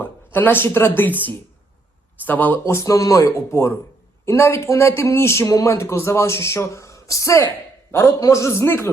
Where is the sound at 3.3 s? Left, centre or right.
Left.